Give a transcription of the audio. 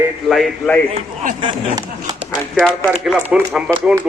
Light light. आणि 4 तारखेला फुल खांबा घेऊन.